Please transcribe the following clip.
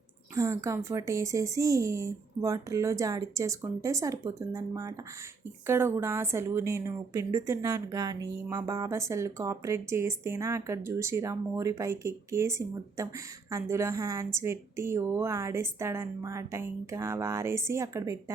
Comfort వేసేసి వాటర్లో జాడిచ్చేసుకుంటే సరిపోతుందన్నమాట. ఇక్కడ కూడా అసలు నేను పిండుతున్నాను కానీ మా బాబు అసలు కోఆపరేట్ చేస్తేనా అక్కడ చూసిరా మోరి పైకి ఎక్కేసి మొత్తం అందులో హ్యాండ్స్ పెట్టి ఓ ఆడేస్తాడనమాట. ఇంకా వారేసి అక్కడ పెట్టాను.